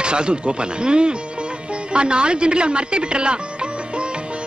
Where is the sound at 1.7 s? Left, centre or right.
Right.